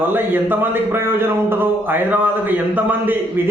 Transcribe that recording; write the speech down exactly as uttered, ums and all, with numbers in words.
వల్ల ఎంతమందికి ప్రయోజనం ఉంటుందో, హైదరాబాద్కు ఎంతమంది విదేశ.